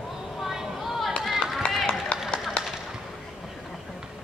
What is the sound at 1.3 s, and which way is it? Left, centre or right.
Run, centre.